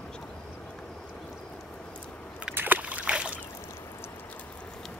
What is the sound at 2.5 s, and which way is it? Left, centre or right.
Boat, right.